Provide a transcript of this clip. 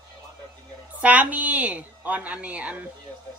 สามี on อันนี้อัน